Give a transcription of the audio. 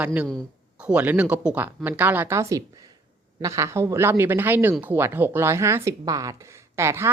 1ขวดหรือ1กระปุกอ่ะมัน990นะคะรอบนี้เป็นให้1ขวด650บาทแต่ถ้า